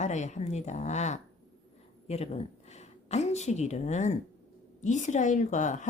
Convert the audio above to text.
알아야 합니다. 여러분, 안식일은 이스라엘과